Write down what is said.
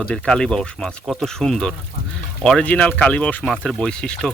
নদীর কালীবাউস মাছ কত সুন্দর। অরিজিনাল কালীবাউস মাছের বৈশিষ্ট্য।